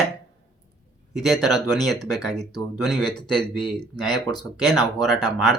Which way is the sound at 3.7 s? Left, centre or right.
Centre.